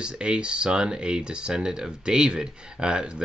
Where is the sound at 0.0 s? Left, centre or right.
Right.